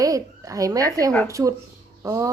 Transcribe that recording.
ให้แม่แค่หกชุด อ๋อ